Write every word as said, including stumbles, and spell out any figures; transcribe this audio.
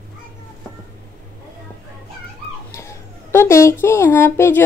तो देखिए यहाँ पे जो।